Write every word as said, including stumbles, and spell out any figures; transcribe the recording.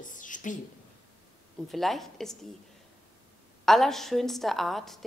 Spiel. Und vielleicht ist die allerschönste Art